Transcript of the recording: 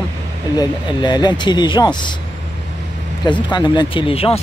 l'intelligence، لازم تكون عندهم l'intelligence.